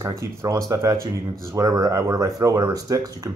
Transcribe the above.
Kind of keep throwing stuff at you, and you can just whatever I throw, whatever sticks, you can